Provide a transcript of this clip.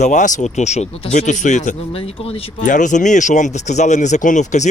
За вас, ото, що ви тут Ну, та що із нас? стоїте. Ну, ми нікого не чіпаємо. Я розумію, що вам сказали незаконну вказівку.